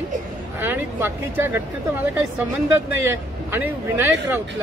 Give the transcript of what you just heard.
आणि बाकीच्या घटनेचा माझा काही संबंधच नाही आहे. आणि विनायक राऊतला.